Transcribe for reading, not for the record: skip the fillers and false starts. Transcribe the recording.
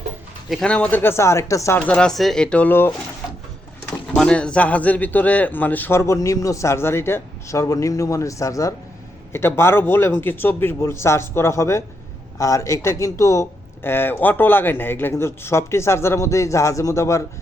এখানে আমাদের কাছে আরেকটা চার্জার আছে, এটা হলো মানে জাহাজের ভিতরে মানে সর্বনিম্ন চার্জার, এটা সর্বনিম্ন মানের চার্জার। এটা 12 ভোল্ট এবং কি 24 ভোল্ট চার্জ করা হবে। আর এটা কিন্তু অটো লাগাই না, এগুলা কিন্তু সবটি চার্জারের মধ্যে জাহাজের মধ্যে আবার।